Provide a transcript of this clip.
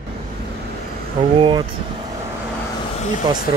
Вот. И построили.